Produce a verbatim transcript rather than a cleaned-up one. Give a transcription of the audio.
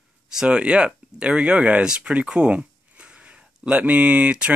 So yeah, there we go, guys. Pretty cool. Let me turn